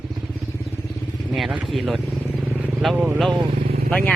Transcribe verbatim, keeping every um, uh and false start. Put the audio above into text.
แม่เราขี่รถ เราเราเรา